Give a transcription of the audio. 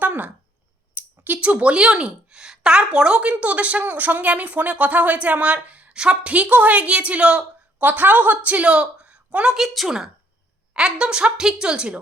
না, কিচ্ছু বলিও নি। তারপরেও কিন্তু ওদের সঙ্গে আমি ফোনে কথা হয়েছে আমার, সব ঠিকও হয়ে গিয়েছিল, কথাও হচ্ছিল, কোনো কিচ্ছু না, একদম সব ঠিক চলছিল।